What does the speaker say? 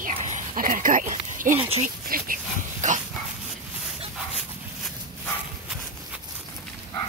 I gotta go in a tree. Go.